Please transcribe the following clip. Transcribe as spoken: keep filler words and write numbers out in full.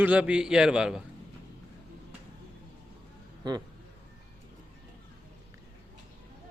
Şurada bir yer var bak. Hı.